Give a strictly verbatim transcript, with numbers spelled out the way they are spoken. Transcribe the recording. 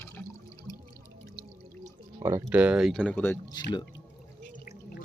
আর একটা এইখানে কোথায় ছিল।